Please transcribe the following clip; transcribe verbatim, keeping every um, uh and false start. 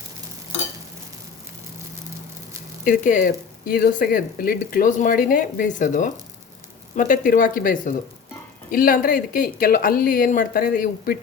ಇದಕ್ಕೆ ಈ ದೋಸೆಗೆ ಲಿಡ್ ಕ್ಲೋಸ್ ಮಾಡಿನೇ ಬೇಯಿಸೋದು ಮತ್ತು ತಿರುವಾಕಿ ಬೇಯಿಸೋದು. ಇಲ್ಲಾಂದರೆ ಇದಕ್ಕೆ ಕೆಲವು ಅಲ್ಲಿ ಏನು ಮಾಡ್ತಾರೆ, ಈ ಉಪ್ಪಿಟ್ಟು.